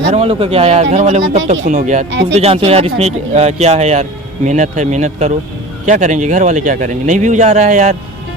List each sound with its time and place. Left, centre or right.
0.1 s speech: right